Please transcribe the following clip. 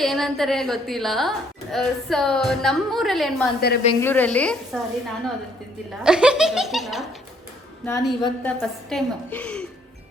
ಏನಂತಾರೆ ಗೊತ್ತಿಲ್ಲ. ಸೊ ನಮ್ಮೂರಲ್ಲಿ ಏನ್ ಅಂತಾರೆ ಬೆಂಗಳೂರಲ್ಲಿ? ಸಾರಿ, ನಾನು ಅದನ್ನು ತಿಂದಿಲ್ಲ, ಗೊತ್ತಿಲ್ಲ. ನಾನು ಇವತ್ತ ಫಸ್ಟ್ ಟೈಮ್.